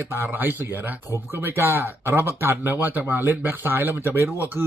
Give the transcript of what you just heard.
ตาร้ายเสียนะ ผมก็ไม่กล้ารับประกันนะว่าจะมาเล่นแบ็กซ้ายแล้วมันจะไม่รั่วคือ